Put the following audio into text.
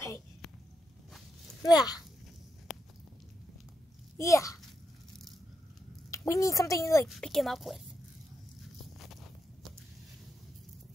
Okay. Yeah. Yeah. We need something to, like, pick him up with.